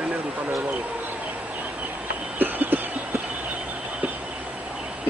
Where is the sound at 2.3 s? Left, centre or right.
Right.